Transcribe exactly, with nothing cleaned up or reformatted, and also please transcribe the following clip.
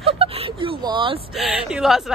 You lost it. You lost it.